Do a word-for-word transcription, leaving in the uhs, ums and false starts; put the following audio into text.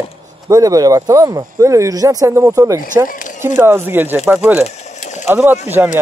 Böyle böyle bak, tamam mı? Böyle yürüyeceğim, sen de motorla gideceksin. Kim daha hızlı gelecek? Bak böyle. Adım atmayacağım yani.